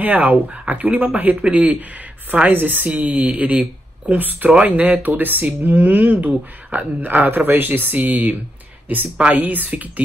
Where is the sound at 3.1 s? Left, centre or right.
Right.